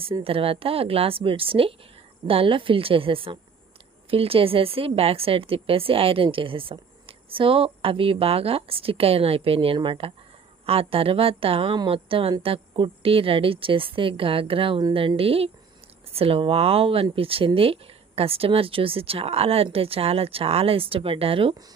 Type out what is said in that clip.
తర్వాత గ్లాస్ బీడ్స్ని దానిలో ఫిల్ చేసేసాం. ఫిల్ చేసేసి బ్యాక్ సైడ్ తిప్పేసి ఐరన్ చేసేసాం. సో అవి బాగా స్టిక్ అయిపోయినాయి అనమాట. ఆ తర్వాత మొత్తం అంతా కుట్టి రెడీ చేస్తే గాగ్రా ఉందండి. అసలు వావ్ అనిపించింది. కస్టమర్ చూసి చాలా అంటే చాలా చాలా ఇష్టపడ్డారు.